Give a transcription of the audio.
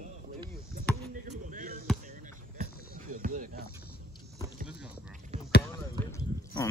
I feel good now. Let's go, bro.